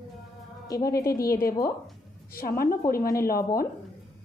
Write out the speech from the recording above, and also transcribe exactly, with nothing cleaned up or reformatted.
এবার এতে দিয়ে দেব সামান্য পরিমাণে লবণ।